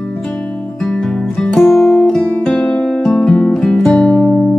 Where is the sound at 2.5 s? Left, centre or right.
Centre.